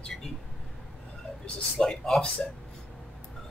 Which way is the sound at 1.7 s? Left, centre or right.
Centre.